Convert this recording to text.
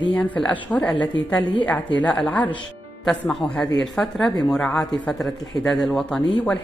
في الأشهر التي تلي اعتلاء العرش. تسمح هذه الفترة بمراعاة فترة الحداد الوطني.